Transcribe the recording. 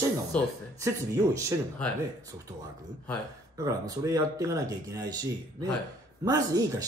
てんだもんね。そうですね。設備用意してるんだもんね、ソフトワーク。はい。だからそれやっていかなきゃいけないし、ね、はい。まずいいか。